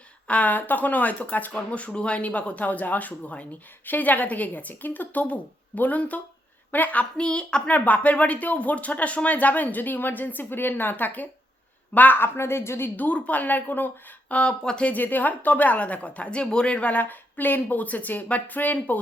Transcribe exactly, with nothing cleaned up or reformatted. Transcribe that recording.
তখনও হয়তো কাজকর্ম শুরু হয়নি বা কোথাও যাওয়া শুরু হয়নি, সেই জায়গা থেকে গেছে। কিন্তু তবু বলুন তো, মানে আপনি আপনার বাপের বাড়িতেও ভোর ছটার সময় যাবেন যদি ইমার্জেন্সি পিরিয়ড না থাকে, বা আপনাদের যদি দূর পাল্লার কোনো পথে যেতে হয় তবে আলাদা কথা, যে ভোরের বেলা প্লেন পৌঁছেছে বা ট্রেন পৌঁছেছে।